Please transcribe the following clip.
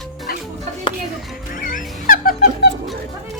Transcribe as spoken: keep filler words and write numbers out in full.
কোথা দিয়ে নিয়ে এসেছো?